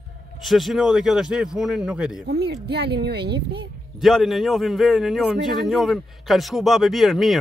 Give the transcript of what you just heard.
Se si ndodhi kjo tashti, funin nuk e di. Po mirë, djalin ju e njihni? Djalin e njohim, Verin e njohim, gjithë e njohim, kanë shku babë e bir mirë.